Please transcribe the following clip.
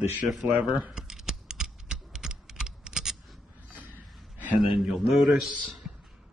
The shift lever, and then you'll notice